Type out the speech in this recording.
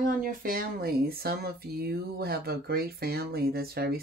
On your family. Some of you have a great family that's very